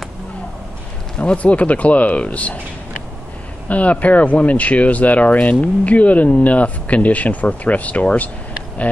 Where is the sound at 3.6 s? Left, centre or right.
Left.